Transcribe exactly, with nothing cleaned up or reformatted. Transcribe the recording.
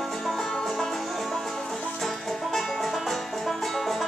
(no speech)